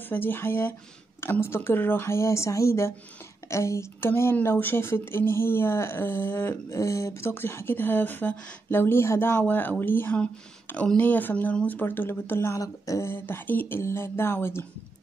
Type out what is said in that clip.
فدي حياة مستقرة، حياة سعيدة. كمان لو شافت ان هي بتقضي حاجتها، فلو ليها دعوة أو ليها أمنية فمن الرموز برضو اللي بتدل على تحقيق الدعوة دي.